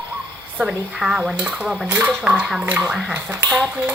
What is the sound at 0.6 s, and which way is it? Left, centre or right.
Speech, centre.